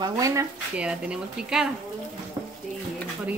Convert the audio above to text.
Buena, que ya la tenemos picada.